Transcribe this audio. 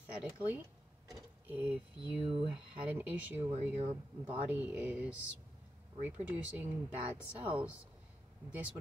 Hypothetically, if you had an issue where your body is reproducing bad cells, this would